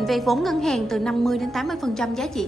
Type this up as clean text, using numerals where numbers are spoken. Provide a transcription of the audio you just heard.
Vay vốn ngân hàng từ 50 đến 80% giá trị.